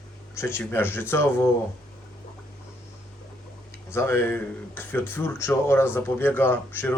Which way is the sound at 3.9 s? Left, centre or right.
Centre.